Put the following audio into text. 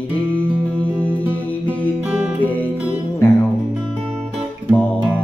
Đi biết về phương nào. Bò.